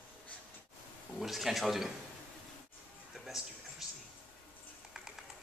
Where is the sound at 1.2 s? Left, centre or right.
Centre.